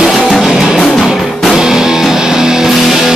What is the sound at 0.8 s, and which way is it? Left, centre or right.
Music, centre.